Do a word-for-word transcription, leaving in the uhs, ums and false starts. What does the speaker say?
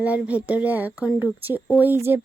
মেলার ভেতরে এখন ঢুকছি। ওই যে।